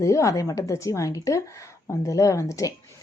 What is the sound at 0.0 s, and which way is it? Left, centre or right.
Speech, left.